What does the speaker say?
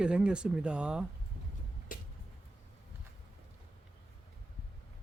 생겼습니다.